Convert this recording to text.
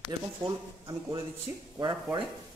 এরকম ফোল্ড আমি করে দিচ্ছি। করার পরে